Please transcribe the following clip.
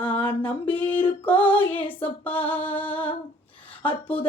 நம்பி இருக்கோம் ஏசப்பா. அற்புத.